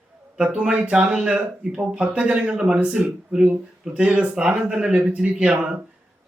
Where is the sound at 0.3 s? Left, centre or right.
Right.